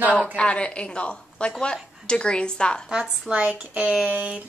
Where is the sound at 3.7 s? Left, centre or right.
Right.